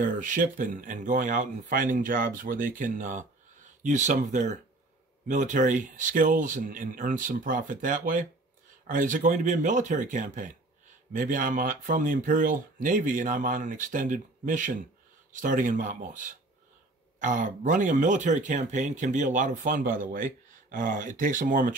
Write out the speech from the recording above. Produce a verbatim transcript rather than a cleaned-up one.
Their ship and, and going out and finding jobs where they can uh, use some of their military skills and, and earn some profit that way. All right, is it going to be a military campaign? Maybe I'm on, from the Imperial Navy and I'm on an extended mission starting in Matmos. Uh, running a military campaign can be a lot of fun, by the way. Uh, it takes a more mature